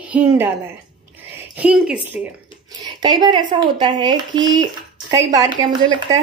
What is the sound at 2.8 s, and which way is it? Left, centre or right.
Speech, centre.